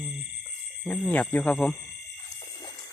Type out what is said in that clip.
ยังเงียบอยู่ครับผม